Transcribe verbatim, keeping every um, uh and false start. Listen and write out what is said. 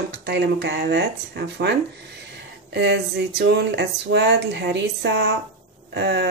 مقطع إلى مكعبات عفوا، الزيتون الأسود، الهريسه.